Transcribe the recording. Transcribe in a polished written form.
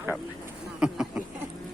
ครับ